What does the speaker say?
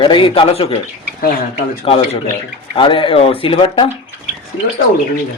এটা কি কালো চোখের? হ্যাঁ, কালো চোখের। কালো চোখের। আর সিলভারটা? সিলভারটা ওরকমই।